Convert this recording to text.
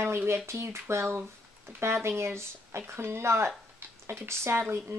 Finally, we have TU12. The bad thing is, I could sadly